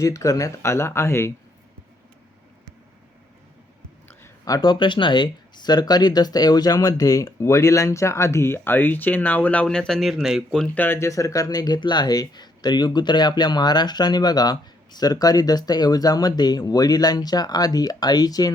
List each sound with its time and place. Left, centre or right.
0.0 s speech: left
4.4 s speech: left; by 10.6 s centre
10.8 s speech: left
11.1 s speech: left
11.8 s speech: left